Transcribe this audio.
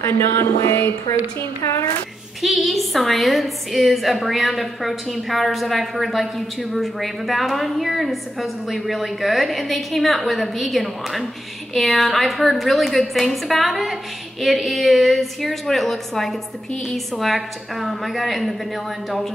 A non-whey protein powder. PEScience is a brand of protein powders that I've heard like YouTubers rave about on here, and it's supposedly really good. And they came out with a vegan one, and I've heard really good things about it. It is, here's what it looks like. It's the PE Select. I got it in the Vanilla Indulgence.